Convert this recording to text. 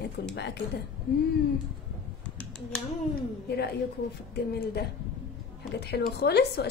ناكل بقى كده. إيه رأيكم في الجميل ده؟ حاجات حلوة خالص.